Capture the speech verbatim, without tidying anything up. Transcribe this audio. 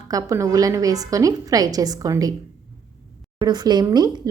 Cup నువ్వులను వేసుకొని fry చేసుకోండి. ఇప్పుడు ఫ్లేమ్ని